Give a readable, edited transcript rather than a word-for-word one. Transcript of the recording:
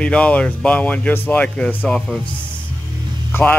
$20, buy one just like this off of Class.